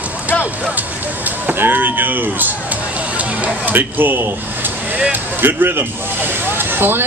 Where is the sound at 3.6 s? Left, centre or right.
Right.